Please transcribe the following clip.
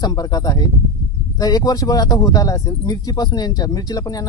संपर्कात आहे. तर एक वर्षभर आता होत आला असेल मिरचीपासून, यांच्या मिरचीला पण यांना.